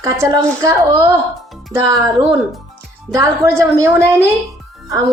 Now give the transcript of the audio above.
কাঁচা লঙ্কা, ও দারুণ। ডাল করেছে, আমার মেয়েও নেয়নি।